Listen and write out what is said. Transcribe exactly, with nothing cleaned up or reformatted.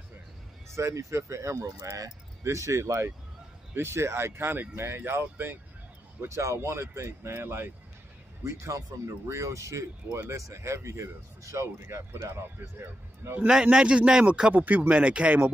seventy-fifth and Emerald, man. This shit, like, this shit iconic, man. Y'all think what y'all want to think, man. Like, we come from the real shit, boy. Listen, heavy hitters for sure. They got put out off this area, you know? Now, now just name a couple people, man, that came up.